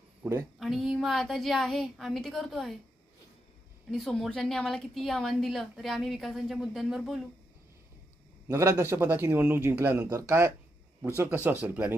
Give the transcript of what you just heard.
पुढे? आणि मग आता जे आहे आम्ही ते करतो आहे आणि समोरच्यांनी आम्हाला कितीही आव्हान दिलं तरी आम्ही विकासांच्या मुद्द्यांवर बोलू. नगराध्यक्षपदाची निवडणूक जिंकल्यानंतर काय पुढचं कसं असेल प्लॅनिंग?